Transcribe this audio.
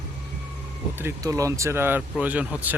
অতিরিক্ত লঞ্চের আর প্রয়োজন হচ্ছে।